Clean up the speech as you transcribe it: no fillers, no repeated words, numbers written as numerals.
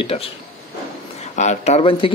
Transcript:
আর turbine থেকে।